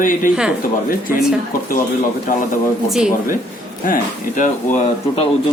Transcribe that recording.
এটাই করতে পারবে, চেন করতে পারবে, লকেট আলাদাভাবে করতে পারবে। হ্যাঁ, এটা টোটাল ওজন।